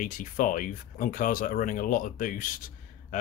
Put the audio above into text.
85 on cars that are running a lot of boost.